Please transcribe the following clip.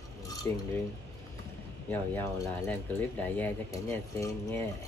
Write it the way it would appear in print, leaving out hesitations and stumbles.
Tiền riêng. Dầu dầu là làm clip đại gia cho cả nhà xem nha.